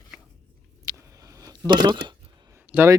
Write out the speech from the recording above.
দর্শক, যারা